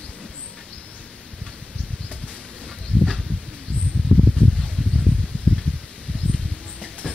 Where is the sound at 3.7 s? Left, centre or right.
Left.